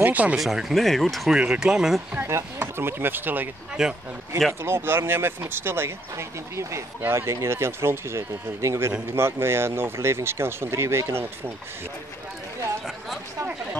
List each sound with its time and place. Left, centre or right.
0.0 s speech: right
0.4 s speech: centre
1.3 s speech: centre
2.2 s speech: right
3.8 s speech: centre
4.6 s speech: right